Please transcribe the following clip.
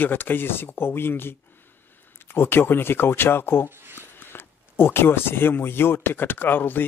Katika hizi siku kwa wingi, ukiwa kwenye kikao chako, ukiwa sehemu yote katika ardhi.